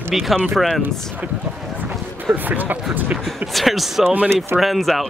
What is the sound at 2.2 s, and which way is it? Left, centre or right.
Speech, right.